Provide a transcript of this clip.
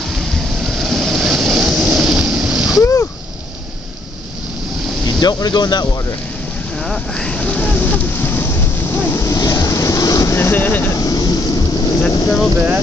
Whew. You don't want to go in that water. Is that the thermal bath?